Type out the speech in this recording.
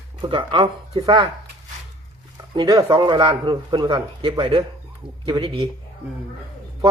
เพิ่นก็เอาชิซ่านี่เด้อ200 ล้านเพิ่นว่าซั่นเก็บไว้เด้อเก็บไว้ดีๆ พ